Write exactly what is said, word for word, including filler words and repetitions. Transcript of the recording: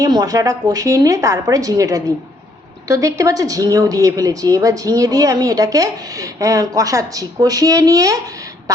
মশলাটা কষিয়ে নিয়ে তারপরে ঝিঙেটা দিই। তো দেখতে পাচ্ছ ঝিঙেও দিয়ে ফেলেছি। এবার ঝিঙে দিয়ে আমি এটাকে কষাচ্ছি, কষিয়ে নিয়ে।